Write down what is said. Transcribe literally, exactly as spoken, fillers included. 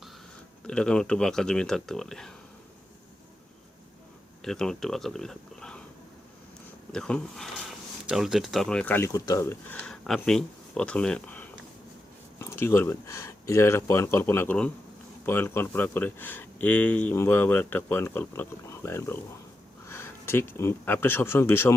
এরকম একটু বাঁকা জমি থাকতে পারে, এরকম একটু বাঁকা জমি থাকতে পারে। দেখুন, তাহলে তো এটা তো আপনাকে কালি করতে হবে। আপনি প্রথমে কি করবেন, এই জায়গায় একটা পয়েন্ট কল্পনা করুন। পয়েন্ট কল্পনা করে এই বরাবর একটা পয়েন্ট কল্পনা করুন, লাইন বরাবর। ঠিক আপনি সবসময় বিষম।